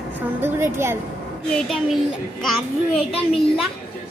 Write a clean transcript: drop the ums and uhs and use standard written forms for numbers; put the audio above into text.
ସନ୍ଦୁକରେ ଠିଆ ହେବି। ଏଇଟା ମିଳିଲା, କାରରୁ ଏଇଟା ମିଳିଲା।